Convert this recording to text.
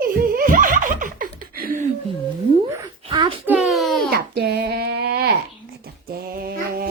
จับแจ้ จับแจ้